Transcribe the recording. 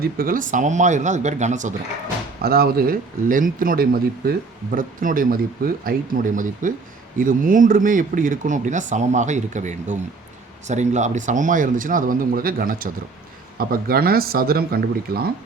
மதிப்புகள் சமமாக இருந்தால் அதுக்கு பேர் கனசதுரம். அதாவது லென்த்தினுடைய மதிப்பு, பிரெத்தினுடைய மதிப்பு, ஹைட்டினுடைய மதிப்பு, இது மூன்றுமே எப்படி இருக்கணும் அப்படின்னா சமமாக இருக்க வேண்டும். சரிங்களா? அப்படி சமமாக இருந்துச்சுன்னா அது வந்து உங்களுக்கு கனசதுரம். அப்போ கனசதுரம் கண்டுபிடிக்கலாம்.